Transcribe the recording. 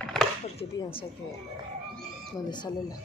Porque piensa que no le salen las